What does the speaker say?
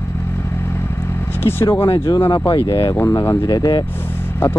引き代がね、17パイで、こんな感じで。で、あと